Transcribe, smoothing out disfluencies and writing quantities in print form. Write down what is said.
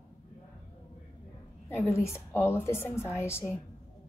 I release all of this anxiety.